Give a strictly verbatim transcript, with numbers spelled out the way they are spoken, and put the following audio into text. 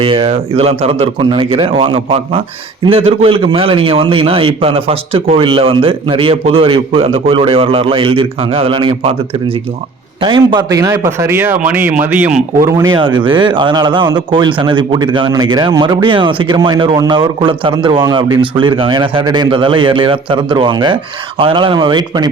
இதெல்லாம் திறந்திருக்கும்னு நினைக்கிறேன். வாங்க பார்க்கலாம். இந்த திருக்கோயிலுக்கு மேலே நீங்கள் வந்தீங்கன்னா இப்போ அந்த ஃபஸ்ட்டு கோவிலில் வந்து நிறைய பொது அறிவிப்பு, அந்த கோயிலுடைய வரலாறுலாம் எழுதியிருக்காங்க. அதெல்லாம் நீங்கள் பார்த்து தெரிஞ்சுக்கலாம். டைம் பார்த்தீங்கன்னா இப்போ சரியாக மணி மதியம் ஒரு மணி ஆகுது. அதனால தான் வந்து கோயில் சன்னதி பூட்டியிருக்காங்கன்னு நினைக்கிறேன். மறுபடியும் சீக்கிரமாக இன்னொரு ஒன் ஹவருக்குள்ளே திறந்துருவாங்க அப்படின்னு சொல்லியிருக்காங்க. ஏன்னா சாட்டர்டேன்றதால ஏர்லியராக திறந்துருவாங்க. அதனால் நம்ம வெயிட் பண்ணி.